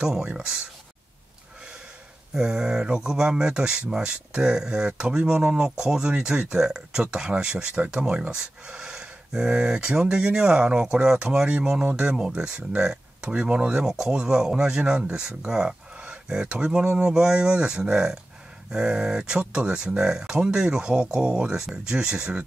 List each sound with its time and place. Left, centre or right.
0.0 s speech: centre
2.3 s speech: centre